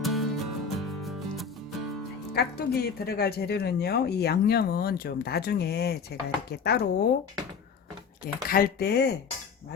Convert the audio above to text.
깍두기 들어갈 재료는요, 이 양념은 좀 나중에 제가 이렇게 따로 이렇게 갈 때.